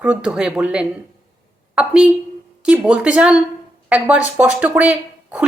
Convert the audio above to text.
ক্রুদ্ধ হয়ে বললেন, আপনি কি বলতে চান একবার স্পষ্ট করে খুলে।